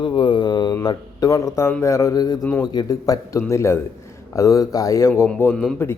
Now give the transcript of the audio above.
നട്ട് വളർത്താൻ വേറൊരു ഇത് നോക്കിയിട്ട് പറ്റുന്നില്ല. അത് കായോ കൊമ്പോ ഒന്നും.